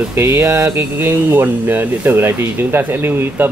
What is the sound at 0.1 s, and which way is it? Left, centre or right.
Speech, right.